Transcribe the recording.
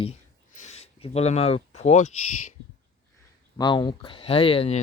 Że wolę mały płoć, małą kleję, nie.